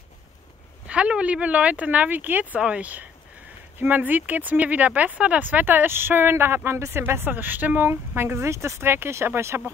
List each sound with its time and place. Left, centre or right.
0.8 s speech: centre; by 9.6 s right